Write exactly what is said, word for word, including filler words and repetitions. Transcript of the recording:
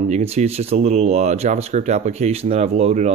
You can see it's just a little uh, JavaScript application that I've loaded on.